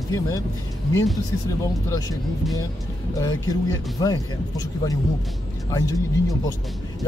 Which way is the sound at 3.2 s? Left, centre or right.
Centre.